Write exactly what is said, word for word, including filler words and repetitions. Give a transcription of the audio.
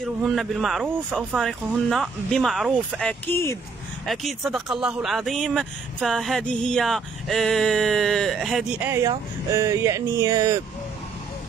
بالمعروف أو فارقهن بمعروف. أكيد أكيد صدق الله العظيم. فهذه هي آه هذه آية آه يعني آه.